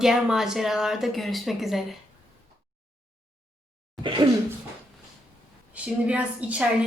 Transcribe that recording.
Diğer maceralarda görüşmek üzere. Şimdi biraz içeride.